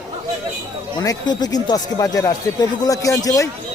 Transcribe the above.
অনেক পেঁপে কিন্তু আজকে বাজারে আসছে। পেঁপেগুলো কি আনছে ভাই?